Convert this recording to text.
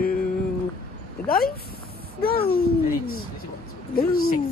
The knife? No. No.